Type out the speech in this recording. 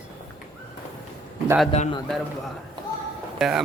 દાદાનો દરબાર.